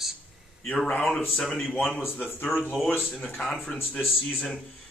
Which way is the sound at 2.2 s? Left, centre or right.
Left.